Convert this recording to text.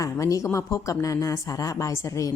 วันนี้ก็มาพบกับนานาสาระ by สเรน